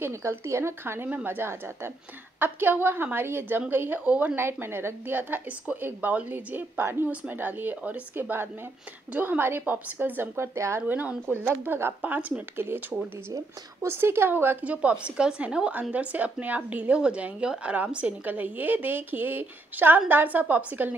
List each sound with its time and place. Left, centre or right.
0.0 s speech: right
1.0 s speech: right
4.0 s a woman's voice: centre
4.4 s speech: right
10.3 s speech: right
10.9 s speech: right
12.5 s speech: right
13.8 s speech: right